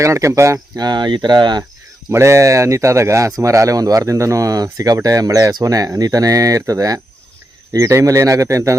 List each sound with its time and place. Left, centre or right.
0.0 s speech: right
0.8 s speech: right
2.0 s speech: right